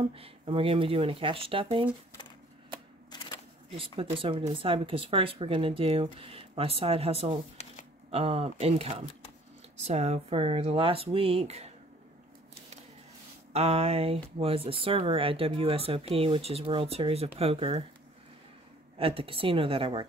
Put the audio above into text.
And we're going to be doing a cash stuffing. Just put this over to the side because first we're going to do my side hustle income. So for the last week, I was a server at WSOP, which is World Series of Poker, at the casino that I work.